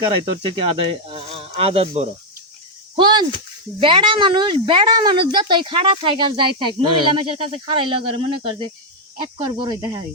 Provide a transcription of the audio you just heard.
কারাই তোর থেকে আদাত বড়। কোন বেড়া মানুষ যতই খাড়া থাক আর যাই থাক, মহিলা মানুষের কাছে খাড়াই লগরে মনে কর যে এক কর বড়ই দেখা হয়।